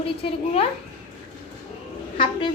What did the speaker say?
মরিচের গুঁড়া, হাফ।